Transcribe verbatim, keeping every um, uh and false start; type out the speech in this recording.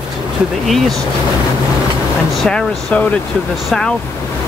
To the east and Sarasota to the south.